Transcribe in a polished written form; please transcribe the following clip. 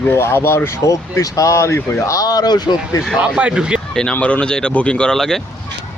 আবার শক্তিশালী হয়ে, আরো শক্তিশালী। ঢুকে এই নাম্বার অনুযায়ী এটা বুকিং করা লাগে।